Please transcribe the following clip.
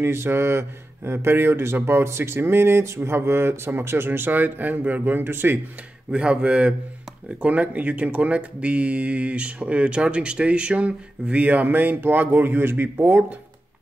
Is period is about 60 minutes. We have some accessory inside, and we are going to see. We have a connect. You can connect the charging station via main plug or USB port.